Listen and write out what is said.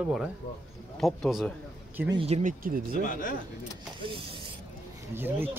Bor, a? Top toza. 2022 dedingiz? 22.